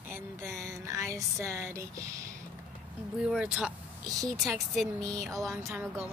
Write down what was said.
And then I said, he texted me a long time ago.